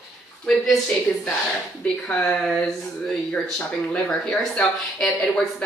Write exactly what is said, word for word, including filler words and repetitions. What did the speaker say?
With this shape is better because you're chopping liver here, so it, it works better.